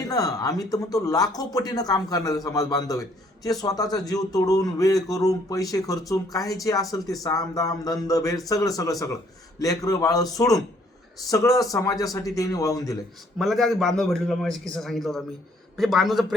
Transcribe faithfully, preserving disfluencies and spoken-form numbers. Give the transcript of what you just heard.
ना आम्ही तर म्हणतो लाखो पटीनं काम करणारे समाज बांधव आहेत. ते स्वतःचा जीव तोडून, वेळ करून, पैसे खर्चून, काय जे असेल ते साम दाम दंड भेद सगळं सगळं सगळं लेकरं बाळ सोडून सगळं समाजासाठी त्यांनी वाहून दिलंय. मला त्या बांधव भेटलो, मग किस्सा सांगितला होता मी, म्हणजे बांधवचं.